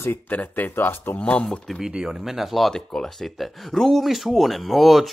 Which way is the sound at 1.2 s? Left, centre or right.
Left.